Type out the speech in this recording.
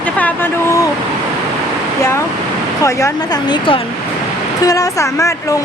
จะพามาดู เดี๋ยวขอย้อนมาทางนี้ก่อน คือเราสามารถลง